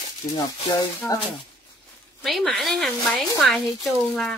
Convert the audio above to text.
Chị Ngọc chơi ít rồi. Mấy mã này hàng bán ngoài thị trường là.